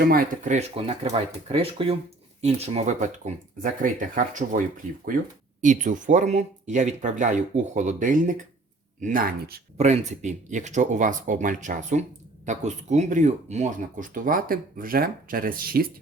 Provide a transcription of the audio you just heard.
Тримайте кришку, накривайте кришкою, в іншому випадку закрийте харчовою плівкою. І цю форму я відправляю у холодильник на ніч. В принципі, якщо у вас обмаль часу, таку скумбрію можна куштувати вже через 6.